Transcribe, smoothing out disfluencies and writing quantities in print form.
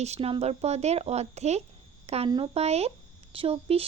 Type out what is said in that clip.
20 নম্বর পদের অর্ধেক কাহ্নপায়ের 24।